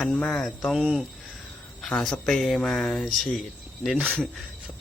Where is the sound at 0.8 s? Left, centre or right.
Centre.